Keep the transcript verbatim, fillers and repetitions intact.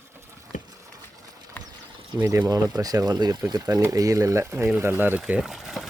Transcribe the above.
மீடியமான ப்ரெஷர் வந்துக்கிட்டு இருக்குது தண்ணி. வெயில் இல்லை, வெயில் நல்லா இருக்குது.